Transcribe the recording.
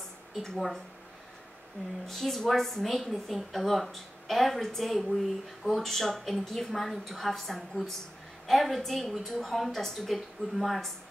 It worth. His words made me think a lot. Every day we go to shop and give money to have some goods. Every day we do home tasks to get good marks.